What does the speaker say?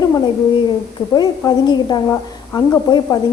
மேருமலை குகைக்கு போய் பதுங்கிக்கிட்டாங்களாம். அங்கே போய் பதுங்கி.